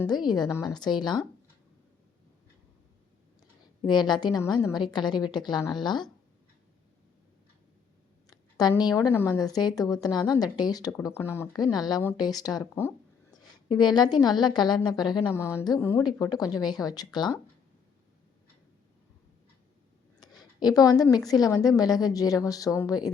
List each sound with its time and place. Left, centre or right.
0.1 s speech: centre
3.8 s speech: centre
8.3 s speech: centre
20.1 s a sound: centre
21.2 s speech: centre